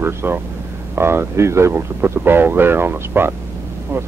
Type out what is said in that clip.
So he's able to put the ball there on the spot. Well,